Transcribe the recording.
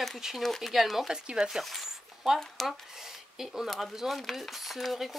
Cappuccino également parce qu'il va faire froid, hein, et on aura besoin de se réconforter.